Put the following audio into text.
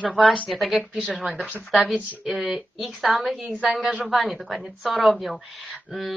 Właśnie, tak jak piszesz, Magda, przedstawić ich samych i ich zaangażowanie, dokładnie co robią.